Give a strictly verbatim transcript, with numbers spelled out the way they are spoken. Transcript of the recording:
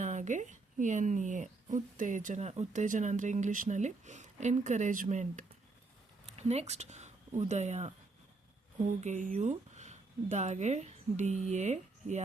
ನಾಗೆ N A, ಉತ್ತೇಜನ. ಉತ್ತೇಜನ ಅಂದರೆ ಇಂಗ್ಲೀಷ್ನಲ್ಲಿ ಎನ್ಕರೇಜ್ಮೆಂಟ್. Next Udaya. ಓಗೆ you, ದಾಗೆ D A.